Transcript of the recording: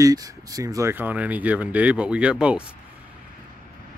It seems like on any given day, but we get both.